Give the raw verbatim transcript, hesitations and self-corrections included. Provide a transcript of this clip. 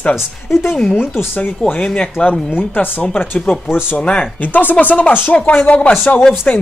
E tem muito sangue correndo e, é claro, muita ação para te proporcionar. Então, se você não baixou, corre logo baixar o Wolfenstein.